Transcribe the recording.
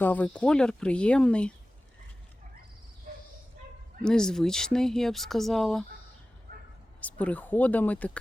Цікавий колір, приємний, незвичний, я б сказала, з переходами.